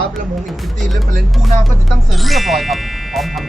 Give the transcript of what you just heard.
ครับลำโพง Infinity Reference คู่หน้าก็ติดตั้งเสร็จเรียบร้อยครับ พร้อมทำ